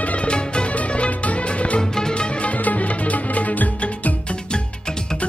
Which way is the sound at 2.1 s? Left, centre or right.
Left.